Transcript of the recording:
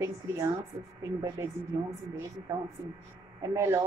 Tem crianças, tem um bebezinho de 11 meses, então assim, é melhor.